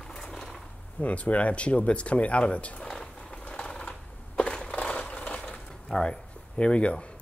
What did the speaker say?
It's weird, I have Cheeto bits coming out of it. All right, here we go.